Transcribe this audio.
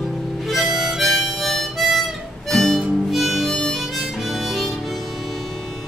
(no speech)